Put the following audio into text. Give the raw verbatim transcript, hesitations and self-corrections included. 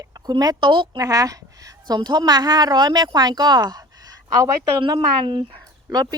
คุณแม่ตุ๊กนะคะ สมทบมา ห้าร้อย แม่ควานก็ เอาไว้เติมน้ำมัน รถ